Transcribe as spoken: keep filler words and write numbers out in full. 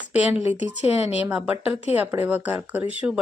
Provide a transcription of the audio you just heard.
Pen લીધી છે અને એમાં બટરથી આપણે વઘાર કરીશું.